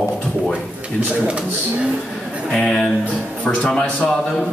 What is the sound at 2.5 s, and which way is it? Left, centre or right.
Speech, centre.